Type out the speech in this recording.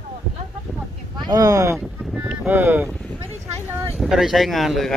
แล้วก็ถอดเก็บไว้ เออ เออ ไม่ได้ใช้เลย ไม่ได้ใช้งานเลยครับ